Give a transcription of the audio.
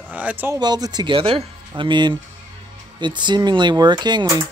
It's all welded together. I mean, it's seemingly working. We